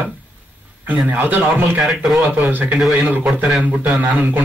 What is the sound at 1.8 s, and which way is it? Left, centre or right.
Speech, centre.